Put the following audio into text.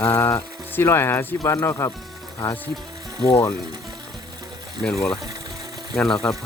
450 วัตต์เนาะครับ 50 โวลต์แม่นบ่ล่ะแม่นแล้วครับ